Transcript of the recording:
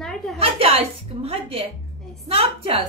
Nerede? Hadi aşkım hadi. Neyse. Ne yapacağız?